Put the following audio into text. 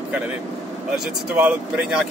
Nevím, ale že citoval prej nějaký.